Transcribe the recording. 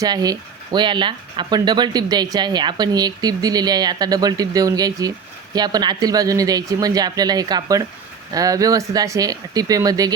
आहे व याला आपण डबल टिप द्यायची आहे. आपण ही एक टिप दिलेली आहे, आता डबल टिप देऊन घ्यायची. ही आपण आतील बाजूने द्यायची, म्हणजे आपल्याला हे कापड व्यवस्थित असे टिपेमध्ये.